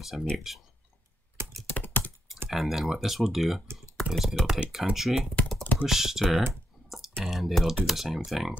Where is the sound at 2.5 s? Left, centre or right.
Centre.